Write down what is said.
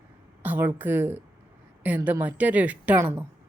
അവൾക്ക് എന്താ മറ്റൊരു ഇഷ്ടമാണെന്നോ?